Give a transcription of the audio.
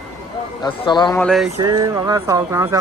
Assalomu alaykum. Og'a, sog'liqlaringiz.